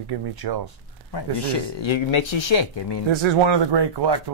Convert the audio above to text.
You give me chills. Right. It makes you shake. I mean, this is one of the great collectibles.